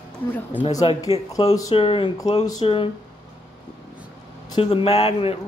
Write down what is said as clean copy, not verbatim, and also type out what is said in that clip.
And as I get closer and closer to the magnet